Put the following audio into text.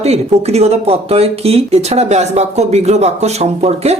প্রকৃতিগত প্রত্যয় কি, এছাড়া ব্যাস বাক্য, বিগ্রহ বাক্য সম্পর্কে।